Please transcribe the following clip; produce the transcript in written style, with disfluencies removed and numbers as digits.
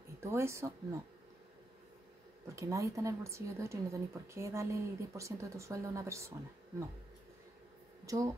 Y todo eso, no. Porque nadie está en el bolsillo de otro y no tenéis por qué darle el 10% de tu sueldo a una persona. No. Yo